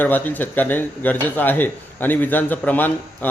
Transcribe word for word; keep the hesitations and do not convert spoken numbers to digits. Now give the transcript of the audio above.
विदर्भातील शेतकऱ्यांनी गरजेचं आहे आणि विजांचं प्रमाण.